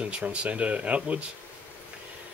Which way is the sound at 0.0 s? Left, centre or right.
Right.